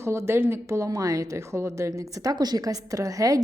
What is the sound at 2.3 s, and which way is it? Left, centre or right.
A woman's voice, right.